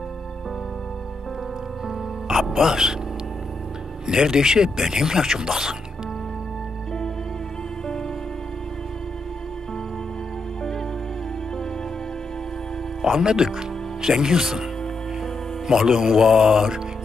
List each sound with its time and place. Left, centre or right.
2.4 s speech: centre
2.7 s speech: right
4.1 s speech: right
13.2 s speech: right